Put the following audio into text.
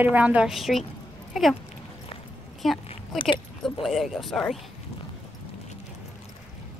Around our street. Here you go. Can't lick it. Good boy. There you go. Sorry.